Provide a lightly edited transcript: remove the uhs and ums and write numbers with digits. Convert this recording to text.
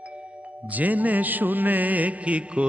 জেনে শুনে কি।